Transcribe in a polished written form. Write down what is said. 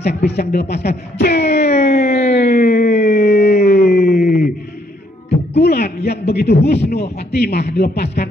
Servis yang dilepaskan. Pukulan yang begitu husnul khotimah dilepaskan.